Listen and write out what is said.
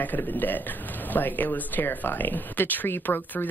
I could have been dead. Like, it was terrifying. The tree broke through.